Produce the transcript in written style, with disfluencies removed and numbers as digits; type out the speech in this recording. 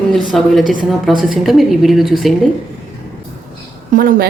సాగు ఎలా చేసానో ప్రాసెస్ ఏంటో మీరు ఈ వీడియోలో చూసేయండి. మనం.